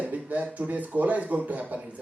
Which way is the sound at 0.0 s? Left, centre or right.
Right.